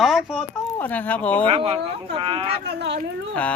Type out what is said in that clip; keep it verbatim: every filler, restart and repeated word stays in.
น้องโฟโต้นะครับผม ขอบคุณครับ ขอบคุณครับหล่อๆลูก ครับ